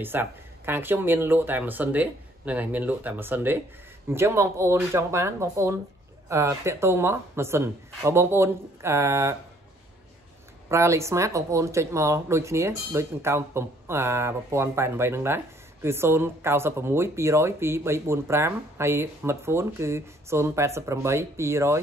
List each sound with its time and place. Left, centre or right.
0.0 s speech: centre
10.7 s speech: centre